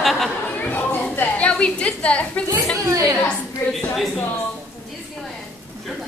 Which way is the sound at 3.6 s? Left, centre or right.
Left.